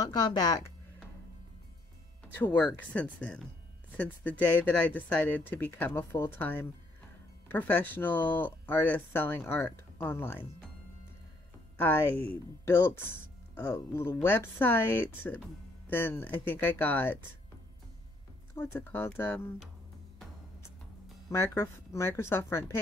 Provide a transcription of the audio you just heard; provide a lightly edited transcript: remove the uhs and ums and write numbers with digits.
Gone back to work since then, since the day that I decided to become a full-time professional artist selling art online. I built a little website. Then I think I got, what's it called? Microsoft Front Page.